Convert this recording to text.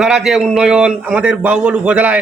ওনারা যে উন্নয়ন আমাদের বাহুবল উপজেলায়।